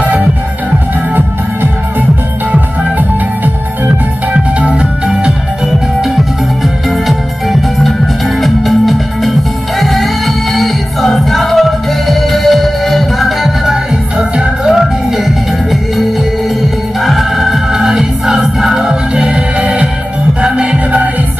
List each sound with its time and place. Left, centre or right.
0.7 s music: right; by 5.3 s centre
5.7 s music: centre
14.1 s music: centre
14.7 s music: centre